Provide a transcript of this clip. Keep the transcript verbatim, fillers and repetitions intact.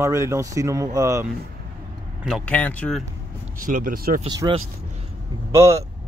I really don't see no more, um, no cancer, just a little bit of surface rust. But